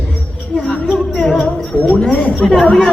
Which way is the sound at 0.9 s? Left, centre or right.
Centre.